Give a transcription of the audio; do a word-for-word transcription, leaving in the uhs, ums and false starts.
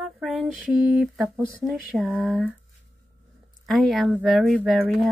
Friendship, tapos na siya. I am very, very happy.